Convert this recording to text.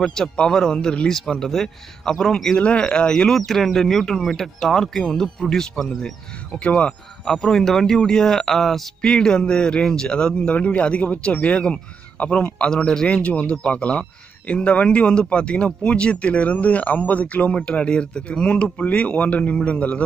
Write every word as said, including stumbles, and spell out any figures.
பட்ச பவரை வந்து ரிலீஸ் பண்ணுறது. அப்புறம் இதில் எழுபத்தி ரெண்டு நியூட்டன் மீட்டர் டார்க்கையும் வந்து ப்ரொடியூஸ் பண்ணுது. ஓகேவா? அப்புறம் இந்த வண்டியுடைய ஸ்பீடு வந்து ரேஞ்ச், அதாவது இந்த வண்டியுடைய அதிகபட்ச வேகம், அப்புறம் அதனுடைய ரேஞ்சும் வந்து பார்க்கலாம். இந்த வண்டி வந்து பார்த்தீங்கன்னா பூஜ்ஜியத்திலிருந்து ஐம்பது கிலோமீட்டர் அடையிறதுக்கு மூன்று புள்ளி ஒன்றரை நிமிடங்கள், அதாவது.